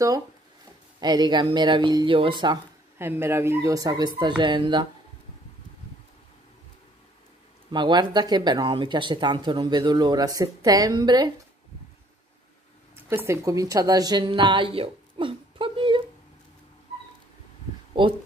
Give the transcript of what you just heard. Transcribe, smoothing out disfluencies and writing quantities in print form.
Erika è meravigliosa questa agenda. Ma guarda che bello, no, mi piace tanto, non vedo l'ora. Settembre. Questa è incominciata a gennaio, mamma mia.